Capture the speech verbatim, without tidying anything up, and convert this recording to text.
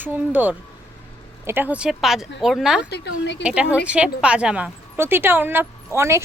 সুন্দর। এটা হচ্ছে ওড়না, এটা হচ্ছে পাজামা। প্রতিটা ওড়না অনেক।